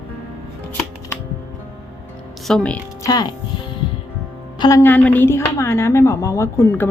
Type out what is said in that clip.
Soulmate ใช่ พลังงานวันนี้ที่เข้ามานะแม่หมอมองว่าคุณกำ